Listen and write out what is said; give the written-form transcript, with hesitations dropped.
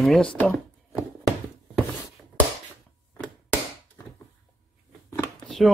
Место. Все.